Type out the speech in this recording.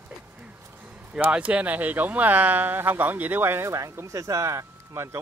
Rồi xe này thì cũng không còn gì để quay nữa các bạn, cũng sơ sơ à. Mình cũng.